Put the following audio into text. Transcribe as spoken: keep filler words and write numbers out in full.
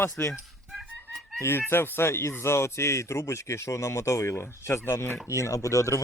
Маслі. І це все із-за цієї трубочки, що на мотовило. Зараз нам її треба буде.